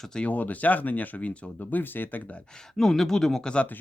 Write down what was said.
Що це його досягнення, що він цього добився і так далі. Ну, не будемо казати,